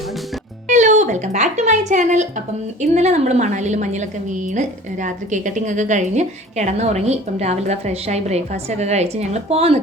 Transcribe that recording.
Hello, welcome back to my channel. അപ്പം ഇന്നലെ നമ്മൾ മണാലിയിൽ മഞ്ഞിലൊക്കെ വീണ് രാത്രി കേക്ക് കട്ടിംഗ് ഒക്കെ കഴിഞ്ഞ് കിടന്നുറങ്ങി. ഇപ്പം രാവിലെ ഫ്രഷായി ബ്രേക്ക്ഫാസ്റ്റ് ഒക്കെ കഴിച്ച് ഞങ്ങൾ പോകാൻ.